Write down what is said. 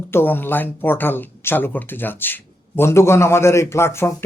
Online portal চালু করতে যাচ্ছি। বন্ধুগণ, আমাদের এই প্ল্যাটফর্মটি।